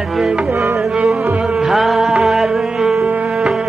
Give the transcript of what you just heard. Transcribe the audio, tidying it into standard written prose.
ಜಗದೋದ್ಧಾರ.